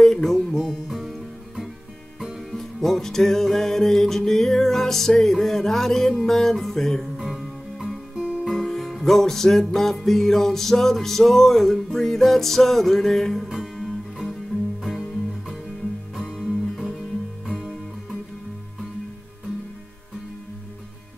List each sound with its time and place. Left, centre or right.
0.0 s music: centre
2.5 s music: centre
8.5 s music: centre
13.5 s music: centre
16.3 s music: centre